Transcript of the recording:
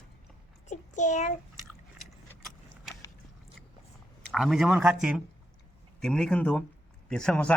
Chicken. আমি যেমন খাচ্ছি তেমনি কিন্তু পেশামশাই।